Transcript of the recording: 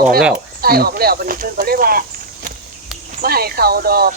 ออกแล้ว ถ่ายออกแล้วบัดนี้เพิ่นก็เลยว่าบ่ให้เข้าดอก